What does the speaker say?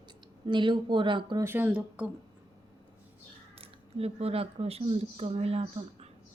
నిలువు పోరు ఆక్రోశం దుఃఖం. నిలువు పోరు ఆక్రోశం దుఃఖం విలాపం.